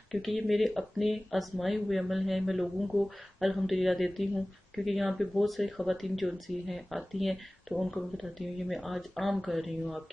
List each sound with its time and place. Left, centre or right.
0.1 s speech: centre